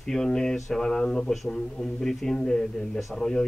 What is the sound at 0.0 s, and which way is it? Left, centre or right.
A man's voice, centre.